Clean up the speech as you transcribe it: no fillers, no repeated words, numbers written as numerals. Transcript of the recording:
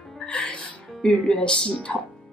预约系统。